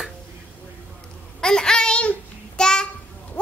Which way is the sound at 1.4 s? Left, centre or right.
Centre.